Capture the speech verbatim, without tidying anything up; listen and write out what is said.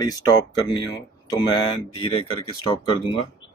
Stop करनी हो तो मैं धीरे करके स्टॉप कर दूंगा।